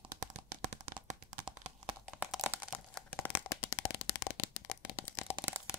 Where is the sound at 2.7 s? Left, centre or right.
Left.